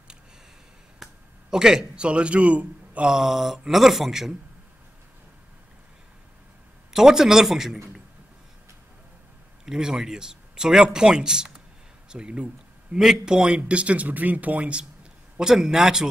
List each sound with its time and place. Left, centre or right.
1.0 s a sound: centre
1.5 s a man's voice: centre
2.0 s a man's voice: right
3.1 s speech: centre
6.9 s speech: centre
9.7 s a man's voice: centre
13.6 s speech: right
15.3 s speech: centre